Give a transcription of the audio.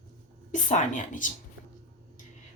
Bir saniye anneciğim.